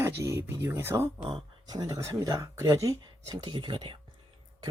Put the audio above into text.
해야지 미디움에서 생산자가 삽니다. 그래야지 생태계 유지가 돼요.